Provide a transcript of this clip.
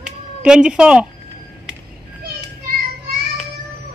24.